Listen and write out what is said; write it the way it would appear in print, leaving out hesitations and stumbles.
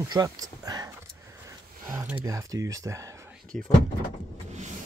Trapped. Maybe I have to use the key fob.